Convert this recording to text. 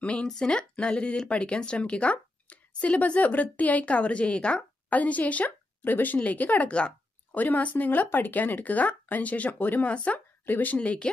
മെയിൻസിന് നല്ല രീതിയിൽ പഠിക്കാൻ ശ്രമിക്കുക. സിലബസ് വൃത്തിയായി കവർ ചെയ്യുക. അതിനുശേഷം റിവിഷനിലേക്ക് കടക്കുക. ഒരു മാസം നിങ്ങൾ പഠിക്കാനെടുക്കുക. അതിനുശേഷം ഒരു മാസം റിവിഷനിലേക്ക്.